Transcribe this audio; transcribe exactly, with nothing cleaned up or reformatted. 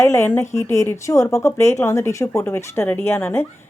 கையில் எண்ணெய் ஹீட் ஏறிடுச்சு. ஒரு பக்கம் பிளேட்டில் வந்து டிஷ்யூ போட்டு வச்சுட்டு ரெடியாக நான்.